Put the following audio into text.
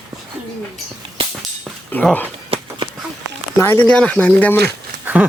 Oh. Naintindihan na, naintindihan mo na.